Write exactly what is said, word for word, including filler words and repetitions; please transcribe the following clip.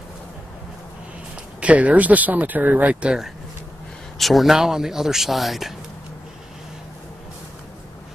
Okay, there's the cemetery right there. So we're now on the other side.